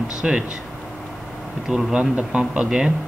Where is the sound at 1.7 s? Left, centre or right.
Centre.